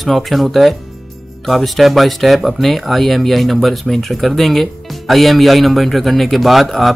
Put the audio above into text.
इसमें ऑप्शन होता है, तो आप step by step अपने IMEI number इसमें इंटर कर देंगे। IMEI number enter करने के बाद आप।